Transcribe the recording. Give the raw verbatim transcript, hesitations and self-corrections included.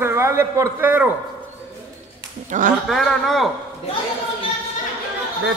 Se vale portero. Ah. Portera no. De